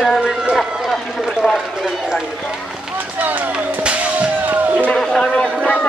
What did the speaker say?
Mensen toch fantastische prestatie van deze kanjes. Inmiddels zijn we al vertrokken.